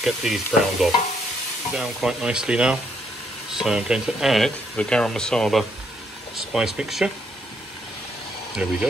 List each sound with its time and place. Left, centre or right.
0.0 s speech: centre
4.7 s speech: centre
6.3 s speech: centre
8.6 s speech: centre